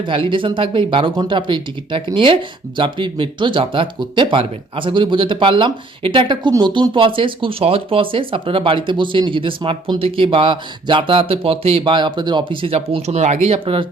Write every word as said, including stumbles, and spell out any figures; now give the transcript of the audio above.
Validation থাকবে। এই বারো ঘন্টা আপনি এই টিকিটটাকে নিয়ে আপনি মেট্রো যাতায়াত করতে পারবেন। আশা করি বোঝাতে পারলাম। এটা একটা খুব নতুন প্রসেস, খুব সহজ প্রসেস। আপনারা বাড়িতে বসে নিজেদের স্মার্টফোন থেকে বা যাতায়াতের পথে বা আপনাদের অফিসে যা পৌঁছানোর আগেই আপনারা।